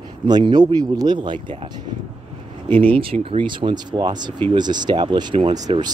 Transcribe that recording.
Like, nobody would live like that. In ancient Greece, once philosophy was established and once there were